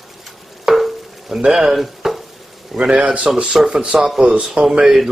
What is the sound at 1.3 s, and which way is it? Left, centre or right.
Stir, centre.